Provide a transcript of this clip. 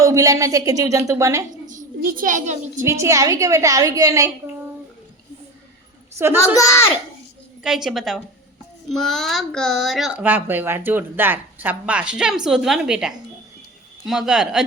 ઊભી લાઈનમાં છે કે જીવજંતુ બને? વીછી આવી વીછી. વીછી આવી ગયો બેટા, આવી ગયો નહીં? શોધો, શોધો. મગર. કઈ છે બતાવો. મગર. વાહ ભાઈ વાહ, જોરદાર, શાબાશ. જો એમ શોધવાનું બેટા, મગર.